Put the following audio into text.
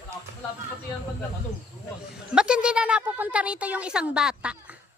Malapit pati yan bandang ano. Ba't hindi na napupunta rito yung isang bata?